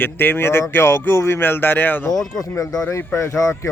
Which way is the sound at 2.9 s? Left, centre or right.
Left.